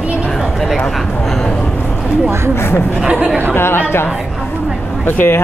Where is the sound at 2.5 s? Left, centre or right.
Left.